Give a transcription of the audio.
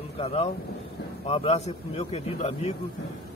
No canal. Um abraço aí pro meu querido amigo.